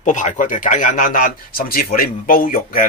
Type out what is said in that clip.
煲排骨就簡簡單單，甚至乎你唔煲肉嘅。